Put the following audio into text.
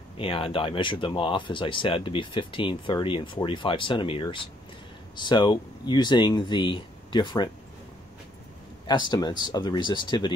And I measured them off, as I said, to be 15, 30, and 45 centimeters. So using the different estimates of the resistivity